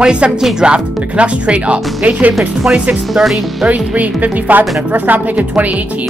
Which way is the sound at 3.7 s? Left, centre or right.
Right.